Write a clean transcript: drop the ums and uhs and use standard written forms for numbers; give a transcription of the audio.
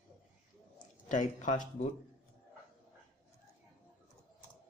Type fastboot.